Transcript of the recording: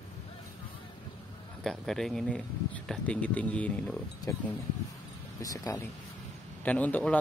Agak kering ini, sudah tinggi-tinggi ini loh jagungnya. Bagus sekali. Dan untuk